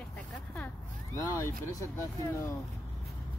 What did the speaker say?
¿Esta caja? No, pero esa está haciendo.